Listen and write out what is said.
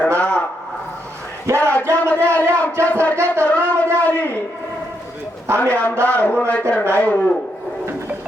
या राज्यामध्ये आले, आमच्यासारख्या तरुणामध्ये आली. आम्ही आमदार होऊ नाही तर नाही होऊ.